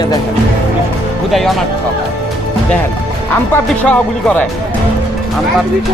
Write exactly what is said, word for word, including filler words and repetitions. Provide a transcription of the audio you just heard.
দেখেন, খুদাই অনার্থক। দেখেন, আম পাবলিক সহ গুলি করে, আম পাবলিক।